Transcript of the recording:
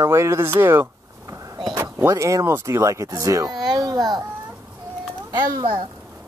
Our way to the zoo. What animals do you like at the zoo? Animal. Animal.